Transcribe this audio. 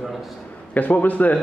I guess what was the